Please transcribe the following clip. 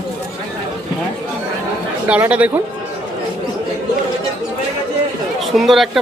ডানাটা দেখুন, সুন্দর একটা।